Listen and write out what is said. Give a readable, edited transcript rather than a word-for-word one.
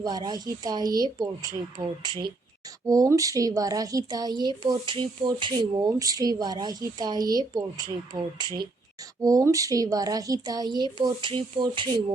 வராகி தாயே போற்றி போற்றி. ஓம் ஸ்ரீ வராகி தாயே போற்றி போற்றி. ஓம் ஸ்ரீ வராகி தாயே போற்றி போற்றி. ஓம் ஸ்ரீ வராகி தாயே போற்றி போற்றி.